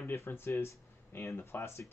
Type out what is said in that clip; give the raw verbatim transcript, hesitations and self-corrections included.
Differences and the plastic.